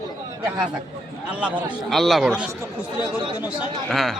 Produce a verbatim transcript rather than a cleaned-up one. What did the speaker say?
দেখা যাক, আল্লাহ ভরসা। আল্লাহ ভরসা। মানুষ তো খুচরা গরু কেন চায়? হ্যাঁ।